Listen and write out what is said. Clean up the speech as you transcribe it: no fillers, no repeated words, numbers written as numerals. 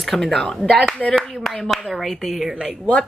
Coming down. That's literally my mother right there. Like, what?